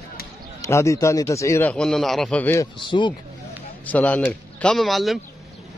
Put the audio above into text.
هذه تاني تسعيره يا اخوانا نعرفها فيه في السوق. صلاة على النبي. كم يا معلم؟